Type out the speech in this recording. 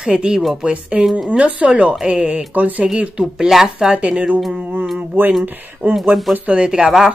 Objetivo, pues no solo conseguir tu plaza, tener un buen puesto de trabajo.